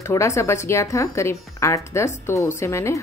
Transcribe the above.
थोड़ा सा बच गया था, करीब 8-10, तो उसे मैंने